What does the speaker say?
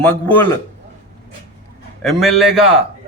మక్బూల్ ఎమ్మెల్యేగా.